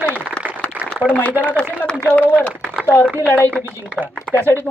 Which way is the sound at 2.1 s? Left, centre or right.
Left.